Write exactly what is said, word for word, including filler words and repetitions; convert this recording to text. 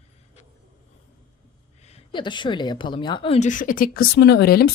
Ya da şöyle yapalım ya. Önce şu etek kısmını örelim.